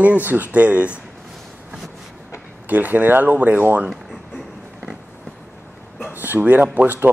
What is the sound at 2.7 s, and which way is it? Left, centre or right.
Speech, right.